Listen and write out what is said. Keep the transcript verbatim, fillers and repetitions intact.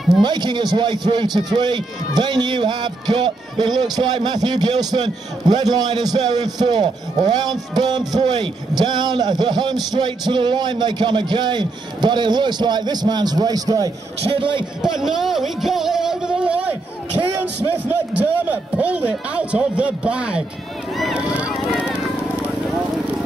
Making his way through to three. Then you have got, it looks like Matthew Gilston. Red line is there in four. Round berm three, down the home straight to the line they come again. But it looks like this man's race day. Chidley, but no, he got it over the line. Kian Smith-McDermott pulled it out of the bag.